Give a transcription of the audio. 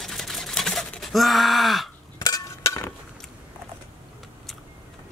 うわ。